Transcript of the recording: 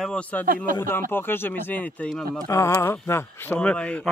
Evo sad i mogu da vam pokažem, izvinite, imam aparat. Aha, da, što me,